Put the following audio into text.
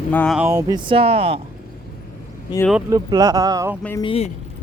มาเอาพิซซ่า มีรถหรือเปล่า ไม่มี